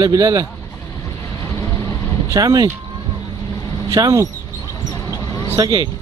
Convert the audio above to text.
بلالة شامي شامو سكي.